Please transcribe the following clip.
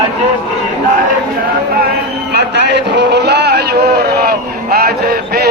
মাথায় ধুলায় ওরাও আজ।